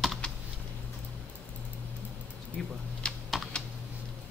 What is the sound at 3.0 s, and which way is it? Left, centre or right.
Typing, left.